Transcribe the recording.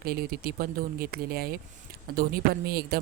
टाकलेली होती ती पण धुवून घेतलेली आहे. दोन्ही पण मी एकदम.